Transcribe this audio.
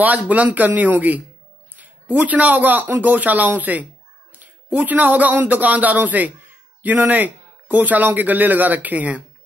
आवाज बुलंद करनी होगी। पूछना होगा उन गौशालाओं से, पूछना होगा उन दुकानदारों से जिन्होंने गौशालाओं के गले लगा रखे हैं।